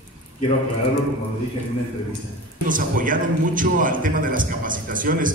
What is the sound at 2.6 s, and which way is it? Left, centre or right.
A man's voice, right.